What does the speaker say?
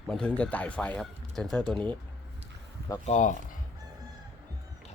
มันถึงจะจ่ายไฟครับ เซ็นเซอร์ตัวนี้ แล้วก็